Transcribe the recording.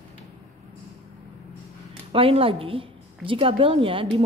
Lain lagi, jika belnya di